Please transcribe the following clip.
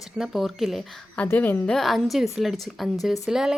വെച്ചിരുന്ന പോർക്കില്ലേ, അത് വെന്ത് 5 വിസിലടിച്ച്, 5 വിസിൽ അല്ലെങ്കിൽ.